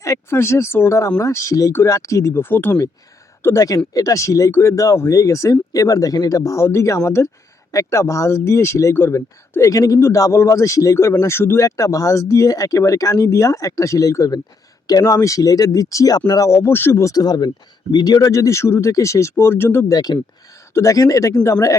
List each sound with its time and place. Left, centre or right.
0.0 s speech: left
3.5 s speech: left
11.3 s speech: left
11.6 s speech: left
16.5 s speech: left
17.0 s speech: left
17.9 s speech: left
18.3 s speech: left
19.9 s speech: left
20.7 s speech: left